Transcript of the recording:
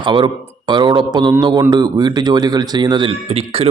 അവരോടൊപ്പം നിന്നുകൊണ്ട് വീട്ടുജോലികൾ ചെയ്യുന്നതിൽ ഒരിക്കലും.